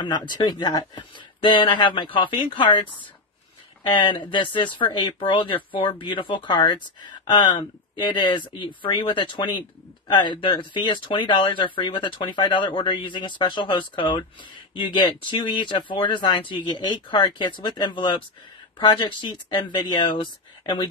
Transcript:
I'm not doing that. Then I have my coffee and cards. And this is for April. They're four beautiful cards. It is free with a 20, the fee is $20 or free with a $25 order using a special host code. You get two each of four designs. So you get 8 card kits with envelopes, project sheets, and videos. And we